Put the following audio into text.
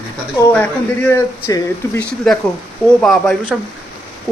ও এখন দেরি হয়ে যাচ্ছে একটু বৃষ্টিতে দেখো। ও বাবা, এগুলো সব।